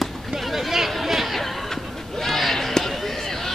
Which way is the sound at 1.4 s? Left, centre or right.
Centre.